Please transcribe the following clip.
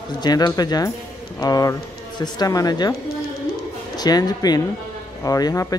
General पे जाएं और system manager, change pin, और यहाँ पे।